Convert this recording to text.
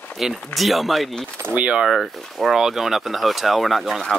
In the almighty. We're all going up in the hotel. We're not going to the house.